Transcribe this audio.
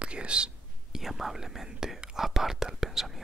Y amablemente aparta el pensamiento.